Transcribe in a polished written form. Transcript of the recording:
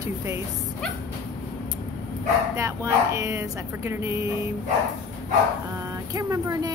Two-Face. That one is, I forget her name. I can't remember her name.